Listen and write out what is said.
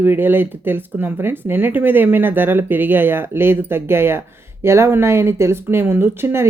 వీడియోలో అయితే తెలుసుకుందాం ఫ్రెండ్స్. నిన్నటి మీద ఏమైనా ధరలు పెరిగాయా, లేదు తగ్గాయా, ఎలా ఉన్నాయని తెలుసుకునే ముందు చిన్న